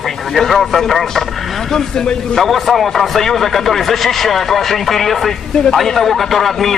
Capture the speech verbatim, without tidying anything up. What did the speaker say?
Задержался транспорт того самого профсоюза, который защищает ваши интересы, а не того, который администрирует.